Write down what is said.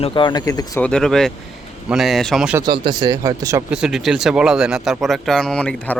কারণে কিন্তু সৌদি আরবে মানে সমস্যা চলতেছে, হয়তো সব কিছু ডিটেলসে বলা যায় না, তারপর একটা আনুমানিক ধারণা।